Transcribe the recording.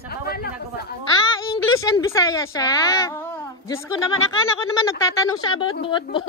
Ah, English and Bisaya siya. Diyos ko naman, akala ko naman nagtatanong siya about buot-buot.